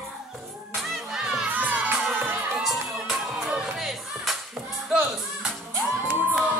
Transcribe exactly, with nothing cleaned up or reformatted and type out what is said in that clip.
Tres, dos, uno.